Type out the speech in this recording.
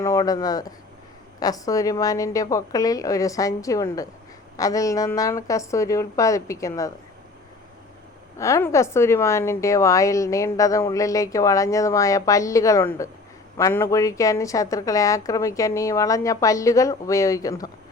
ഓടുന്നത്. കസ്തൂരിമാനിന്റെ പൊക്കിളിൽ ഒരു സഞ്ചിയുണ്ട്. അതിൽ നിന്നാണ് കസ്തൂരി ഉൽപ്പാദിപ്പിക്കുന്നത്. ആൺ കസ്തൂരിമാനിന്റെ വായിൽ നീണ്ടതും ഉള്ളിലേക്ക് വളഞ്ഞതുമായ പല്ലുകളുണ്ട്. മണ്ണ് കുഴിക്കാനും ശത്രുക്കളെ ആക്രമിക്കാനും ഈ വളഞ്ഞ പല്ലുകൾ ഉപയോഗിക്കുന്നു.